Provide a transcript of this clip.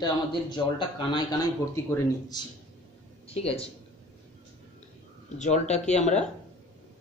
আমাদের জলটা কানায় কানায় ভর্তি করে নিচ্ছি, ঠিক আছে। জলটাকে আমরা